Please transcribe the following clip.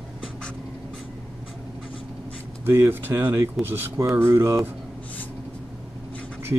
V of 10 equals the square root of G